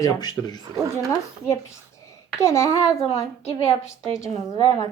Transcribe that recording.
Yapıştırıcı sürüyor. Ucuna yapış. Gene her zaman gibi yapıştırıcımız ve.